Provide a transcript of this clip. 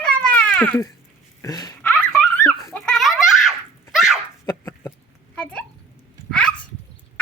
Baba. Hadi. Aç.